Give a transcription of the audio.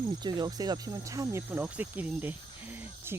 이쪽에 억새가 피면 참 예쁜 억새길인데.